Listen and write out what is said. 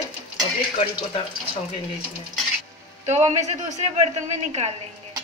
अपनी कढ़ी को छौंकेंगे इसमें। तो अब हम इसे दूसरे बर्तन में निकाल लेंगे।